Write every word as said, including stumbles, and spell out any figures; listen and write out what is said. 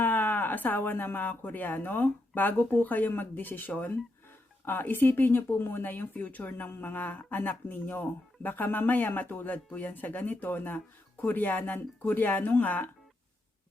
Asawa ng mga Koreano, bago po kayo magdesisyon, uh, isipin niyo po muna yung future ng mga anak ninyo. Baka mamaya matulad po yan sa ganito na Koreana, Koreano nga,